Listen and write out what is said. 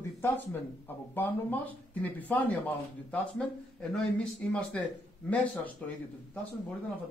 Detachment από πάνω μας, την επιφάνεια μάλλον του detachment, ενώ εμείς είμαστε μέσα στο ίδιο το detachment, μπορείτε να φανταστείτε.